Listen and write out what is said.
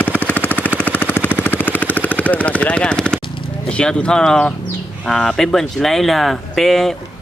Npawj no tsis laib ka. Tam sim no tus thoj no peb npawj tsis laib ib pliag peb